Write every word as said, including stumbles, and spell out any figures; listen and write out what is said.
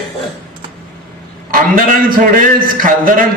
आमदारांक थोडे, खासदारांक.